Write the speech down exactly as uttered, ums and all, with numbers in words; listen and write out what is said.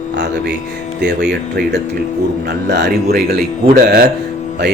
ஆகவே தேவையற்ற இடத்தில் கூறும் நல்ல அறிவுரைகளை கூட.